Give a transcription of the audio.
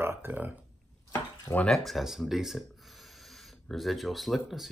1X has some decent residual slickness.